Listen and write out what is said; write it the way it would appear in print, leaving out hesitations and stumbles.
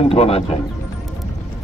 होना चाहिए।